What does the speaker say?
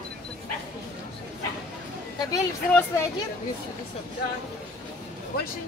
Кобель взрослый один? Да. Больше.